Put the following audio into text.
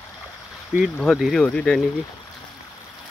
Speed बहुत धीरे हो रही डैनी की।